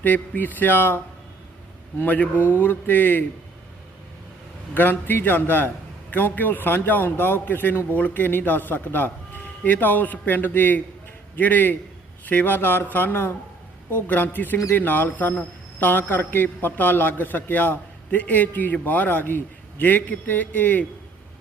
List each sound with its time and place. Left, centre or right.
0.0 s a man's voice: left
4.7 s a man's voice: left